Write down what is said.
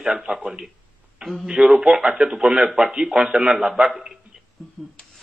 Alpha Condé. Je réponds à cette première partie concernant la barbe.